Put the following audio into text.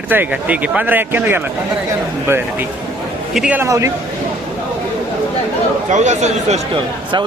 आहे का? ठीक आहे. 1591 गेला. बरं, ठीक. किती गेला माऊली? 1467.